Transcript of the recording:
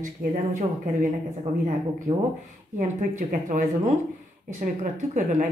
Fecskéden, hogy hova kerüljenek ezek a virágok, jó? Ilyen pöttyöket rajzolunk, és amikor a tükörbe meg